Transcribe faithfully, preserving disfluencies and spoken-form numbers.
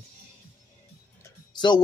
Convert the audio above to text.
So.